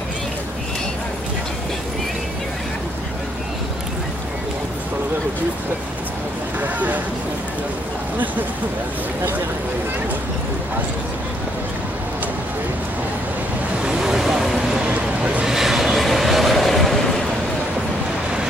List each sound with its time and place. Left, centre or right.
6.6 s vehicle: right
13.8 s vehicle: centre
14.9 s a sound: right
15.4 s vehicle: centre